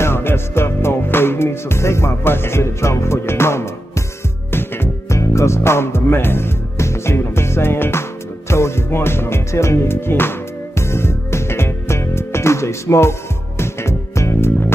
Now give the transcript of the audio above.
Now that stuff don't faze me, so take my advice and say the drama for your mama. 'Cause I'm the man. See what I'm saying? I told you once and I'm telling you again. DJ Smoke.